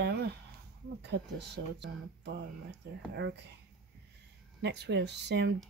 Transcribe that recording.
I'm gonna cut this so it's on the bottom right there. Okay. Next we have Sam.